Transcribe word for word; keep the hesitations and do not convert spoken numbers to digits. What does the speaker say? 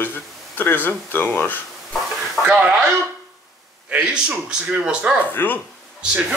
De trezentão, acho. Caralho! É isso que você queria me mostrar? Viu? Você viu?